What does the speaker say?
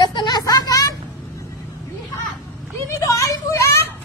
Setengah kan? Lihat, ini doa ibu ya.